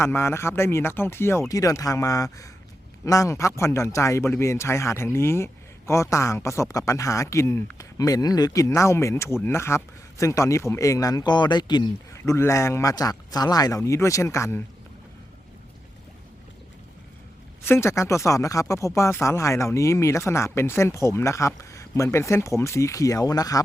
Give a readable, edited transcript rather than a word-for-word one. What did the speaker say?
านมานะครับได้มีนักท่องเที่ยวที่เดินทางมา นั่งพักผ่อนหย่อนใจบริเวณชายหาดแห่งนี้ ก็ต่างประสบกับปัญหากลิ่นเหม็นหรือกลิ่นเน่าเหม็นฉุนนะครับ ซึ่งตอนนี้ผมเองนั้นก็ได้กลิ่นรุนแรงมาจากสาหร่ายเหล่านี้ด้วยเช่นกัน ซึ่งจากการตรวจสอบนะครับก็พบว่าสาหร่ายเหล่านี้มีลักษณะเป็นเส้นผมนะครับ เหมือนเป็นเส้นผมสีเขียวนะครับ